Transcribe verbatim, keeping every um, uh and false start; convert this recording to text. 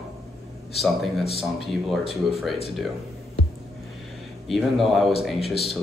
Something that some people are too afraid to do. Even though I was anxious to